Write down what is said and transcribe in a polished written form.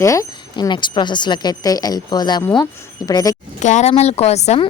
Next ప్రాసెస్లోకి అయితే వెళ్ళిపోదాము. ఇప్పుడైతే క్యారమల్ కోసం.